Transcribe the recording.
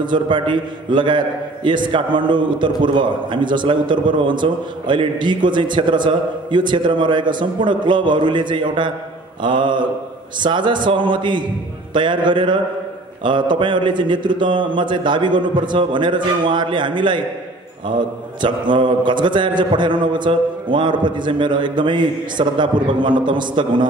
जोरपाटी लगायत यस काठमाडौँ उत्तर पूर्व, हामी जसलाई उत्तर पूर्व भन्छौँ, अहिले डीको चाहिँ क्षेत्र छ। यो क्षेत्रमा रहेका सम्पूर्ण क्लबहरूले चाहिँ एउटा साझा सहमति तयार गरेर तपाईँहरूले चाहिँ नेतृत्वमा चाहिँ दाबी गर्नुपर्छ भनेर चाहिँ उहाँहरूले हामीलाई घचघचाएर चाहिँ पठाइरहनु भएको छ। उहाँहरूप्रति चाहिँ मेरो एकदमै श्रद्धापूर्वक म नतमस्तक हुन।